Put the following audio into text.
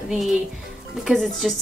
Because it's just